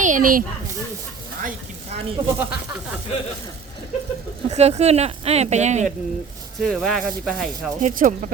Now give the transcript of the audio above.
อันนี้ กินข้านี่ มะเขือขึ้นเนาะอ้ายไปยังนี่ เกิดชื่อว่าเขาสิไปให้เขา เฮ็ดสม.